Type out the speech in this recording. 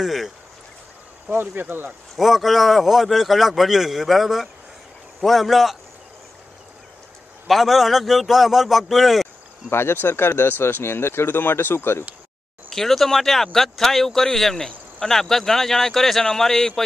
100 રૂપિયા કલાક. 100 કલાક, 100 રૂપિયા કલાક ભરીએ છીએ, બરાબર. તો એમના 12 મહિના અનાજ દેવું તોય અમારું પાકતું નહીં. ભાજપ સરકાર 10 વર્ષની અંદર ખેડૂતો માટે શું કર્યું? ખેડૂતો માટે આપઘાત થાય એવું કર્યું છે એમને, અને આપઘાત ઘણા જણા કરે છે અને અમારે એ.